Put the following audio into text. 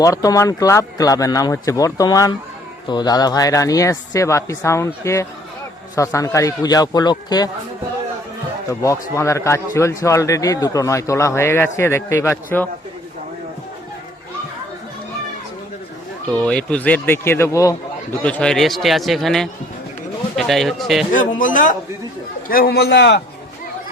বর্তমান ক্লাব, ক্লাবের নাম হচ্ছে বর্তমান। তো দাদা ভাইরা নিয়ে এসছে বাপি সাউন্ডকে শ্মশানকালী পূজা উপলক্ষে। তো বক্স বাঁধার কাজ চলছে অলরেডি, দুটো নয় তোলা হয়ে গেছে, দেখতেই পাচ্ছ। তো A to Z দেখিয়ে দেবো। দুটো ছয় রেস্টে আছে এখানে। এটাই হচ্ছে।